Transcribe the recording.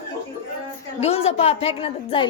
घेऊन जा, फेकण्यातच जाईल.